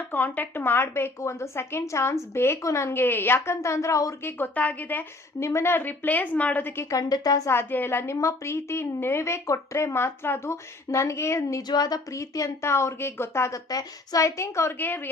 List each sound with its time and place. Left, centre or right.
0.1 s a woman's voice: left
4.2 s a woman's voice: left
5.4 s a woman's voice: left
6.9 s speech: left
7.5 s a woman's voice: left
11.7 s speech: left
12.1 s a woman's voice: left
13.7 s a woman's voice: left